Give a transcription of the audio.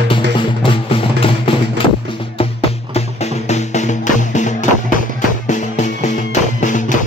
(no speech)